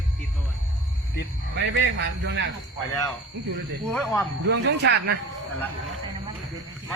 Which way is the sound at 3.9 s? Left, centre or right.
Centre.